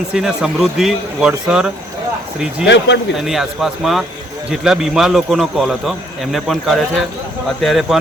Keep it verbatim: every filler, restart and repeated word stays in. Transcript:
ને સમૃદ્ધિ, વડસર, શ્રીજી, એની આસપાસમાં જેટલા બીમાર લોકોનો કોલ હતો એમને પણ કાઢે છે અત્યારે પણ.